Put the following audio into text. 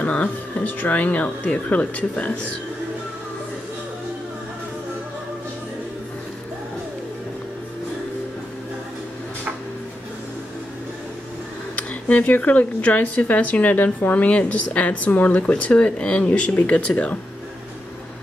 Off. It's drying out the acrylic too fast. And if your acrylic dries too fast and you're not done forming it, just add some more liquid to it and you should be good to go.